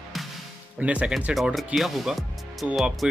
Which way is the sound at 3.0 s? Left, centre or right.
Centre.